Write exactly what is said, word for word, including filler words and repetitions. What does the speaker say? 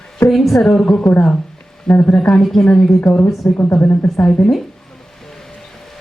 Prem sir ಅವ್ರಿಗೂ ಕೂಡ ನೆನಪಿನ ಕಾಣಿಕೆಯನ್ನು ನೀಡಿ ಗೌರವಿಸಬೇಕು ಅಂತ ವಿನಂತಿಸ್ತಾ ಇದ್ದೀನಿ.